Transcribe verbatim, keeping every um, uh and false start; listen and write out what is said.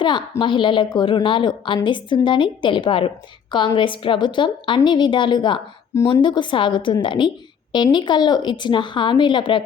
మహిళలకు రుణాలు అందిస్తుందని తెలిపారు. కాంగ్రెస్ ప్రభుత్వం అన్ని విధాలుగా ముందుకు సాగుతుందని, ఎన్నికల్లో ఇచ్చిన హామీల ప్రకారం.